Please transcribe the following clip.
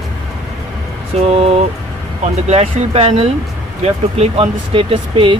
So on the GlashShield panel, we have to click on the status page.